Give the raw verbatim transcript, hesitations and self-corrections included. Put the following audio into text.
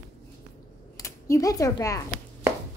You pets are bad.